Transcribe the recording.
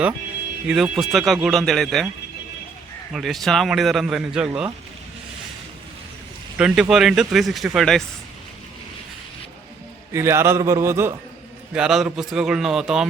ಇದು ಪುಸ್ತಕ ಗೂಡು ಅಂತ ಹೇಳೈತೆ. ನೋಡಿ, ಎಷ್ಟು ಚೆನ್ನಾಗಿ ಮಾಡಿದ್ದಾರೆ ಅಂದರೆ ನಿಜವಾಗ್ಲೂ 24 into 365 days. ಇಲ್ಲಿ ಯಾರಾದರೂ ಬರ್ಬೋದು, ಯಾರಾದರೂ ಪುಸ್ತಕಗಳನ್ನ ತಗೊಂಡ್.